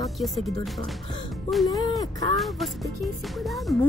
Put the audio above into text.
Aqui os seguidores falaram: mulher, calma, você tem que se cuidar muito.